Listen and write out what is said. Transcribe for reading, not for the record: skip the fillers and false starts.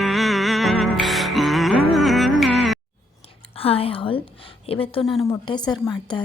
Hi all, ಇವತ್ತು ನಾನು ಮೊಟ್ಟೆ ಸಾರು ಮಾಡ್ತಾ.